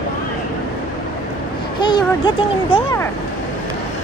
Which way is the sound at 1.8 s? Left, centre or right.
Centre.